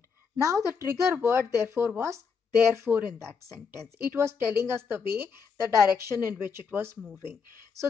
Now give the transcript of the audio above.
Now the trigger word therefore was therefore in that sentence. It was telling us the way, the direction in which it was moving. So